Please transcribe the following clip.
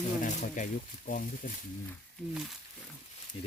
เออนั่นเข้าใจยุคกองที่กัน อืม นี่